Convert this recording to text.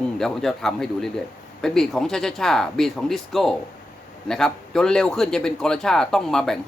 เดี๋ยวผมจะทำให้ดูเรื่อยๆ เป็น beat ของชาชาชา beat ของดิสโก้ นะครับจนเร็วขึ้นจะเป็นกอลชาต้องมาแบ่ง